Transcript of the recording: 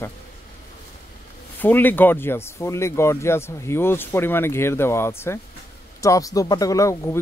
Fully gorgeous, fully gorgeous, huge পরিমাণে ঘের দেওয়া আছে। টপস দোপাট্টাগুলো খুবই।